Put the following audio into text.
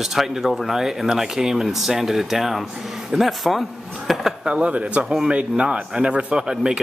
Just tightened it overnight, and then I came and sanded it down. Isn't that fun? I love it. It's a homemade knot. I never thought I'd make